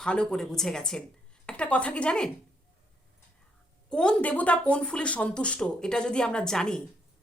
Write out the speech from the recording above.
ভালো করে বুঝে গেছেন। একটা কথা কি জানেন, কোন দেবতা কোন ফুলে সন্তুষ্ট এটা যদি আমরা জানি,